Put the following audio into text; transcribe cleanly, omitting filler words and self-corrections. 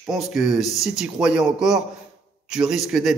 Je pense que si tu y croyais encore, tu risques d'être